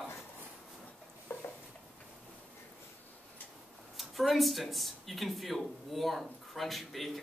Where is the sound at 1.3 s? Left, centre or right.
Left.